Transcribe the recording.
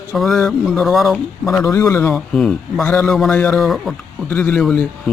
ସମସ୍ତେ ଡରବାର ମାନେ ଡରିଗଲେନ, ବାହାରିଆ ଲୋକମାନେ ଇଆଡ଼େ ଉତରିଥିଲେ ବୋଲି।